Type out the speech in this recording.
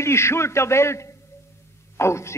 Die Schuld der Welt auf sich.